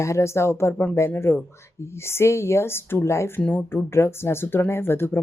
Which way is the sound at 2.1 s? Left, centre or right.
Left.